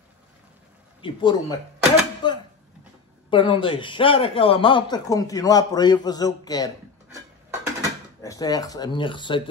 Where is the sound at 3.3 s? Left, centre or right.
Centre.